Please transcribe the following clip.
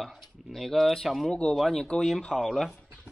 哪个小母狗把你勾引跑了？